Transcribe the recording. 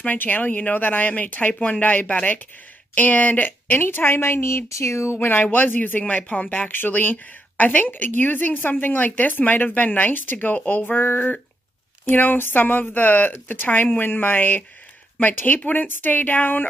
My channel, you know that I am a type 1 diabetic, and anytime I need to, when I was using my pump actually, I think using something like this might have been nice to go over, you know, some of the time when my tape wouldn't stay down.